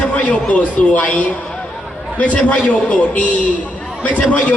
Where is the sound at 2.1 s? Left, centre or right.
Left.